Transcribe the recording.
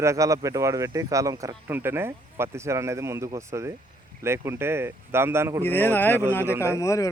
రకాల పెట్టుబడి పెట్టి కాలం కరెక్ట్ ఉంటేనే పత్తి చేను అనేది ముందుకు వస్తుంది. లేకుంటే దాని కూడా వచ్చిన రోజులు ఉన్నాయి.